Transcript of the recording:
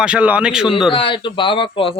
মাশাআল্লাহ অনেক সুন্দর। এটা একটু বাবা ক্রস।